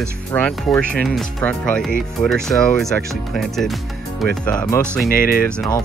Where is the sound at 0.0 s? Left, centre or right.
Centre.